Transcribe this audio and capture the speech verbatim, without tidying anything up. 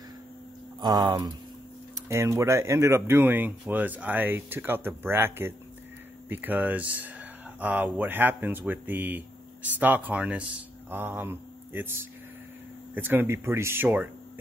Um, and what I ended up doing was I took out the bracket because uh, what happens with the stock harness, um, it's it's gonna be pretty short.